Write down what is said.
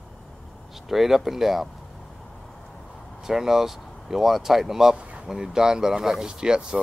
Straight up and down. Turn those. You'll want to tighten them up when you're done, but I'm not just yet, so.